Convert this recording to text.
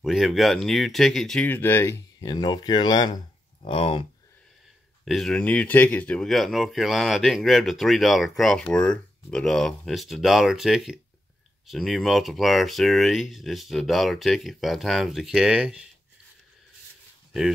We have got new Ticket Tuesday in North Carolina. These are new tickets that we got in North Carolina. I didn't grab the $3 crossword, but it's the dollar ticket. It's a new multiplier series. This is a dollar ticket, 5 times the cash. Here's